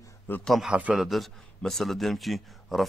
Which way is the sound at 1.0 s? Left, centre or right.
Centre.